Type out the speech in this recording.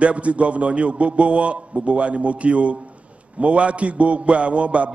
Deputy governor ní o, gbogbo wọn, gbogbo wa ni mo kí o. Mo wá kí gbogbo àwọn bàbá.